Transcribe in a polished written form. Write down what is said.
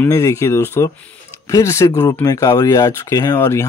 सामने देखिए दोस्तों, फिर से ग्रुप में कांवरिया आ चुके हैं और यहाँ।